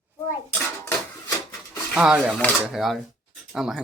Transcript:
હા, હાલે મોટે છે, હાલે આમાં.